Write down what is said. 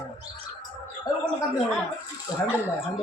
এরকম কাটলে হবে না, হ্যান্ডেল নাই, হ্যান্ডেল।